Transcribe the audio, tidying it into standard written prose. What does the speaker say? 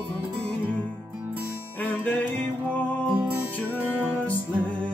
Me, and they won't just let.